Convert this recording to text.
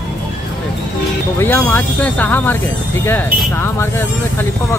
तो भैया हम आ चुके हैं शाहा मार्केट, ठीक है। शाहा मार्केट अभी मैं खलीफा।